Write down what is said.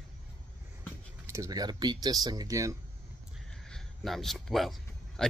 Because we got to beat this thing again. No, I'm just, well, I